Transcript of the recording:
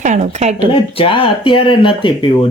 ખાણું ખાટું. એટલે ચા અત્યારે નથી પીવો.